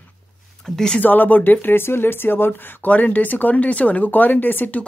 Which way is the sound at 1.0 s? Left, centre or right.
Left.